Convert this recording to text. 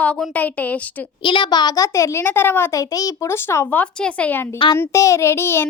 బాగుంటాయి టేస్ట్. ఇలా బాగా తెర్లిన తర్వాత అయితే ఇప్పుడు స్టవ్ ఆఫ్ చేసేయండి. అంతే, రెడీ.